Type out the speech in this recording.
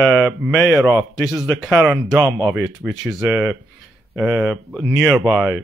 Meyerhof. This is the current dome of it, which is nearby.